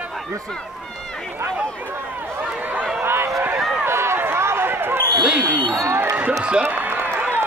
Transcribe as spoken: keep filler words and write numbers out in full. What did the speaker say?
Levy trips up.